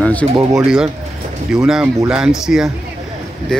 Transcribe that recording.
Simón Bolívar de una ambulancia de